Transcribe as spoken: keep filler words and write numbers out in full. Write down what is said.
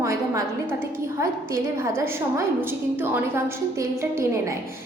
ময়দা মাখলে তাতে কি হয়, তেলে ভাজার সময় লুচি কিন্তু অনেকাংশে তেলটা টেনে নেয়।